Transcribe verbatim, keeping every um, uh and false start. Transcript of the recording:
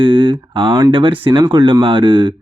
ஆண்டவர் சினம் கொள்ளுமாறு.